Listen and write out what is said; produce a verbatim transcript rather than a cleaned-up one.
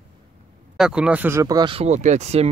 Так, у нас уже прошло пять-семь.